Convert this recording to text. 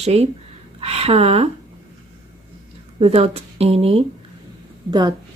Shape, ha, without any dot.